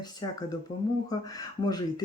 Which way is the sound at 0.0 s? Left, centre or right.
Centre.